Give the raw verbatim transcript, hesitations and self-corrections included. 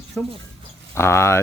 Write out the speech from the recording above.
아.